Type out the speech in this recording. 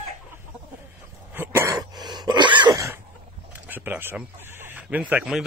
Przepraszam. Więc tak, moi